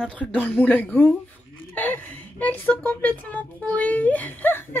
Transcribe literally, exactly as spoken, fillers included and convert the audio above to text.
Un truc dans le moule à gaufres. Elles sont complètement pourries.